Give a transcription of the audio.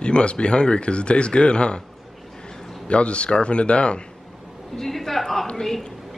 You must be hungry because it tastes good, huh? You all just scarfing it down. Did you get that off of me?